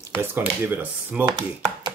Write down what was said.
That's gonna give it a smoky